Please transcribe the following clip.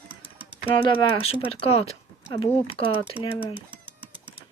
No dobra, super kot. Albo łup kot, nie wiem.